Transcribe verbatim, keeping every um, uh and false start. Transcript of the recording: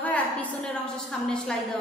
হয় আর পিছনের অংশ সামনে সেলাই দেওয়া।